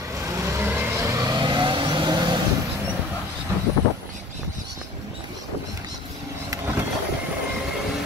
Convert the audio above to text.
(no speech)